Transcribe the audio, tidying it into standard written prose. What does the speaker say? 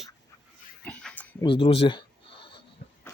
Ось, друзі.